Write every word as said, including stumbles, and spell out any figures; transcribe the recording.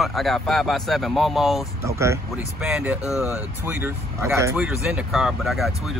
I got five by seven Momos. Okay. With expanded uh tweeters. I got tweeters in the car, but I got tweeters.